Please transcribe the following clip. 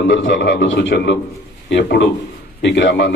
అందరి సలహాలు సూచనలు ఎప్పుడు ఈ గ్రామాన్ని.